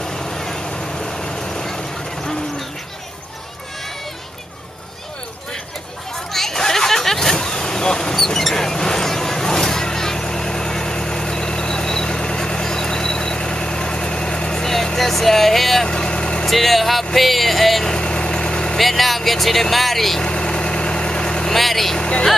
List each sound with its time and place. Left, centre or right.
0.0 s vehicle: centre
6.1 s vehicle: centre
15.9 s vehicle: left
16.4 s speech: centre
17.8 s vehicle: left
18.8 s vehicle: centre
20.2 s vehicle: centre
21.5 s vehicle: centre